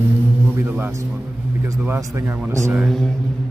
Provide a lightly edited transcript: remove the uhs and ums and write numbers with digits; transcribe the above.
Will be the last one, because the last thing I want to say.